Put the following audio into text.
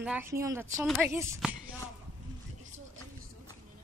Vandaag niet, omdat het zondag is. Ja, maar we moeten echt wel ergens door kunnen.